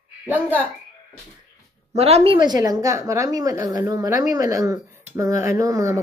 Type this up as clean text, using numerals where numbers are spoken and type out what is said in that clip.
Langga. Marami man siya langga. Marami man ang ano, marami man ang mga ano, mga.